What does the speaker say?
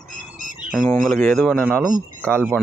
நீங்கள் உங்களுக்கு எது வேணும்னாலும் கால் பண்ண.